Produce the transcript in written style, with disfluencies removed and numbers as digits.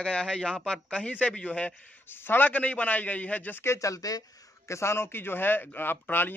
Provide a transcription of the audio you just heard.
गया है। यहाँ पर कहीं से भी जो है सड़क नहीं बनाई गई है, जिसके चलते किसानों की जो है अब ट्रालियां।